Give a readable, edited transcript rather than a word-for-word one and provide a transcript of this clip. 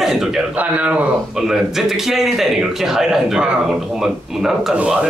らへん時あると。あ、なるほど。絶対気合い入れたいねんけど、気合入らへん時あるから、俺ほんまもうなんかのあれ。